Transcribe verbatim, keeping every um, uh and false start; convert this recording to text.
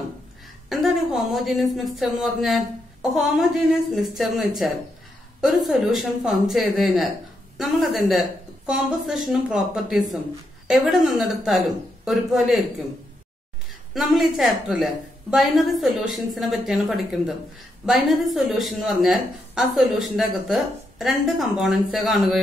എന്താണ് homogeneous mixture എന്ന് പറഞ്ഞാൽ? ഹോമോജീനിയസ് മിക്സ്ചർ എന്ന് വെച്ചാൽ ഒരു സൊല്യൂഷൻ ഫോം ചെയ്ത് കഴിഞ്ഞാൽ നമ്മൾ അതിന്റെ കോമ്പോസിഷനും പ്രോപ്പർട്ടീസും എവിടെ നിന്നെടുത്താലും ഒരുപോലെ ആയിരിക്കും. നമ്മൾ ഈ ചാപ്റ്ററിൽ ബൈനറി സൊല്യൂഷൻസിനെ പറ്റിയാണ് പഠിക്കുന്നത്. ബൈനറി സൊല്യൂഷൻ എന്ന് പറഞ്ഞാൽ ആ സൊല്യൂഷന്റെ അകത്ത് രണ്ട് കമ്പോണൻസേ കാണുകയുള്ളൂ.